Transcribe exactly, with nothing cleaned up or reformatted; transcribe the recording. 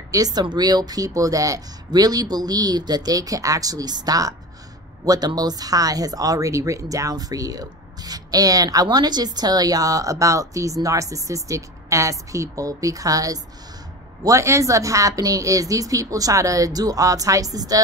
It's some real people that really believe that they could actually stop what the Most High has already written down for you. And I want to just tell y'all about these narcissistic ass people, because what ends up happening is these people try to do all types of stuff.